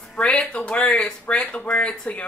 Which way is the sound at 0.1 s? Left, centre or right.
Centre.